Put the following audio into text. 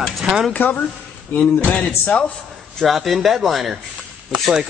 Tonneau cover, and in the bed itself, drop-in bed liner. Looks like